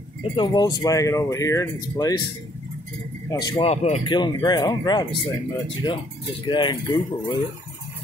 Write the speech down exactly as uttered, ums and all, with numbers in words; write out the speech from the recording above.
Put the Volkswagen over here in its place. I swap up killing the grass. I don't drive this thing much, you know. Just get out and goober with it.